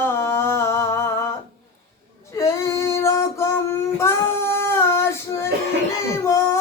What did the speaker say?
সেই রকম ভাসাইলি।